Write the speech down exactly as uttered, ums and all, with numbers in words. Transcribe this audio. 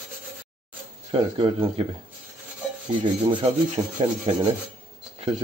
Şöyle gördüğünüz gibi iyice yumuşadığı için kendi kendine çözülüyor.